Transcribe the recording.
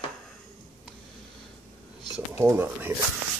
So hold on here.